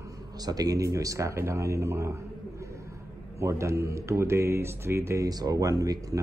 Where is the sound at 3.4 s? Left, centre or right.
Right.